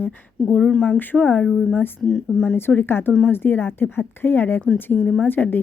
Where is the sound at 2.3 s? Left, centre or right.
Centre.